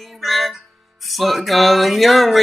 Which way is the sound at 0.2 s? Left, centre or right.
Centre.